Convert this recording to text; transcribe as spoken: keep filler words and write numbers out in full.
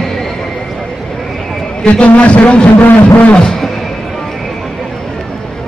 Και των αριστερών sembró las pruebas.